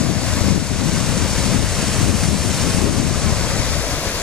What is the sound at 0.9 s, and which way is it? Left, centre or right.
Waves, centre.